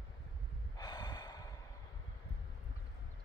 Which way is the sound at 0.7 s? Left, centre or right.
Centre.